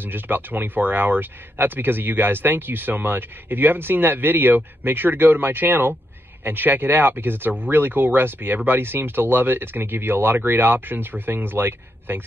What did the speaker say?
In just about 24 hours. That's because of you guys. Thank you so much. If you haven't seen that video, make sure to go to my channel and check it out because it's a really cool recipe. Everybody seems to love it. It's going to give you a lot of great options for things like Thanksgiving.